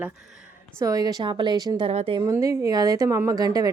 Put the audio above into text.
So ఇక చేపలు వేసిన తర్వాత ఏముంది, ఇక అదైతే మా అమ్మ గంట.